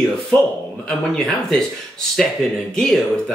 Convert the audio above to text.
Form, and when you have this step in a gear with